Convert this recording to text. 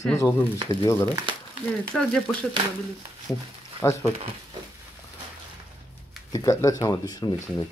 Olurmuş hediye olarak. Evet, sadece poşet olabilir. Aç bakayım. Dikkatli aç ama düşürme içindeki.